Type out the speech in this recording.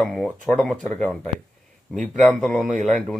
చూడముచ్చటగా ఉంటాయి. మీ ప్రాంతంలోనూ ఇలాంటి.